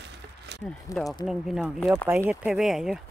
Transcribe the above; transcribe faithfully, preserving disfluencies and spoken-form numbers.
ดอกหนึ่งพี่น้องเลี้ยวไปเฮ็ดแพร่แว่อยู่